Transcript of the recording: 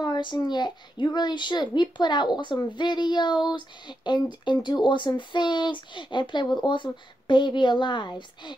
Morrison yet, you really should. We put out awesome videos and do awesome things and play with awesome baby alives.